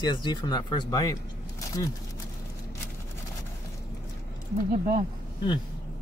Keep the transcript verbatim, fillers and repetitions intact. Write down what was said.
T S D from that first bite. Mm. Bring it back. Mm.